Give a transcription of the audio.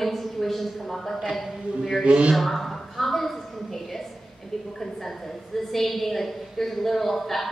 When situations come up like that, you were very strong. Confidence is contagious, and people can sense it. It's the same thing, like there's a literal effect.